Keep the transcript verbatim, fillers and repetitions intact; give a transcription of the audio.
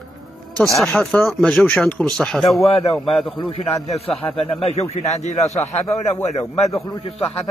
حتى الصحافة ما جاوش عندكم الصحافة؟ لا والو، ما دخلوش عندنا الصحافة، أنا ما جاوش عندي لا صحافة ولا والو، ما دخلوش الصحافة.